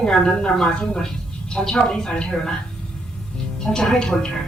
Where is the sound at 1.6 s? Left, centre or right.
Centre.